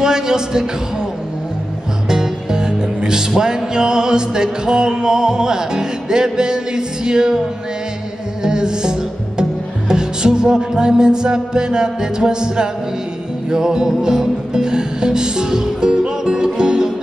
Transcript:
Sueños te colmo, en mis sueños te colmo de bendiciones. Sufro la inmensa pena de tu extravío. Sufro.